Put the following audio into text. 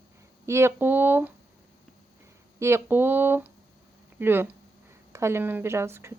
Yeku, yeku, lü. Kalemim biraz kötü.